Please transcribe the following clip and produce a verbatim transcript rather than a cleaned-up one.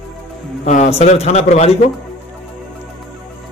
आ, सदर थाना प्रभारी को।